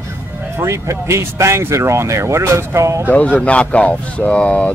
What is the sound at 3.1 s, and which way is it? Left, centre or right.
Speech, centre.